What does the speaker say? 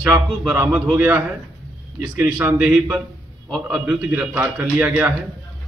चाकू बरामद हो गया है इसके निशानदेही पर और अभियुक्त गिरफ्तार कर लिया गया है।